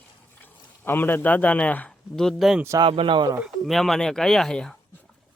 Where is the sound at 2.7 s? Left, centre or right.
Right.